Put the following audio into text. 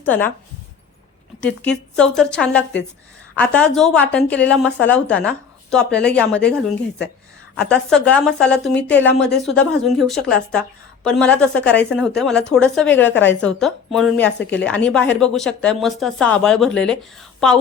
ना तितकीच चव तर छान लागतेच. आता जो वाटण केलेला मसाला होता ना तो आपल्याला यामध्ये घालून घ्यायचा आहे. आता सगळा मसाला तुम्ही तेलामध्ये सुद्धा भाजून घेऊ शकला असता, पण मला तसं करायचं नव्हतं, मला थोडंसं वेगळं करायचं होतं म्हणून मी असं केले. आणि बाहेर बघू शकताय मस्त असं आबाळ भरलेले, पाऊस.